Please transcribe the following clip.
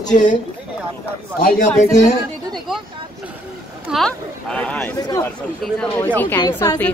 आज यहाँ बैठे हैं। हाँ। These are all the cancer.